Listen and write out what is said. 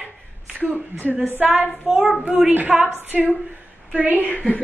Scoop to the side, 4 booty pops, 2, 3,